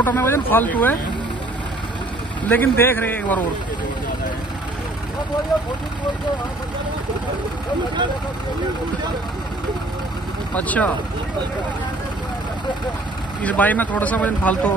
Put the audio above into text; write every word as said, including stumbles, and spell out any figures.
में वजन फालतू है, लेकिन देख रहे हैं एक बार और। अच्छा, इस भाई में थोड़ा सा वजन फालतू।